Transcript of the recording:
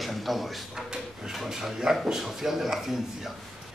En todo esto. Responsabilidad social de la ciencia.